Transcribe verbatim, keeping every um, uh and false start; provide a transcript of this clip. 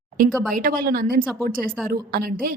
ఇంకా బయట వాళ్ళు నన్నేం సపోర్ట్ చేస్తారు అని అంటే.